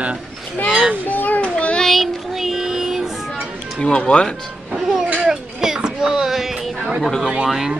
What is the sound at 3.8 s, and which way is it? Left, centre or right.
Speech, left.